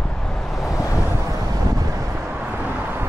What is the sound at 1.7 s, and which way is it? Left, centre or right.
Wind noise, right.